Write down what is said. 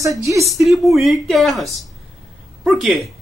A distribuir terras. Por quê?